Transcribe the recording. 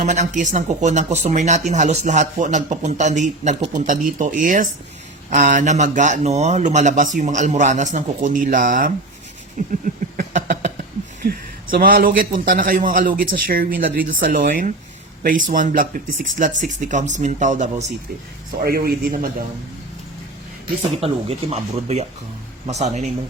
Naman ang case ng kuko ng customer natin, halos lahat po nagpupunta dito is namaga, no? Lumalabas yung mga almoranas ng kuko nila. So mga kalugit, punta na kayo mga kalugit sa Sherwin Ladrido Salon, Phase 1, Block 56, Lot 6, Decamps, Mintal, Davao City. So are you ready na, madam? Di, sige palugit, kay ma-abroad ba ya ka? Masanay na imong.